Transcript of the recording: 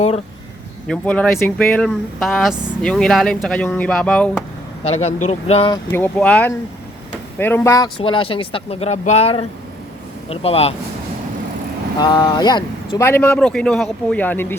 Yung polarizing film, taas, yung ilalim tsaka yung ibabaw. Talagang durog na. Yung upuan. Merong box, wala siyang stock na grab bar. Ano pa ba? Yan. So bali mga bro, kinuha ko po yan. Hindi